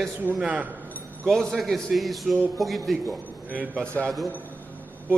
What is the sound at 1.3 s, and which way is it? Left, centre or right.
A man's voice, centre.